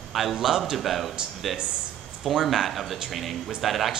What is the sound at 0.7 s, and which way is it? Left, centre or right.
A man's voice, centre.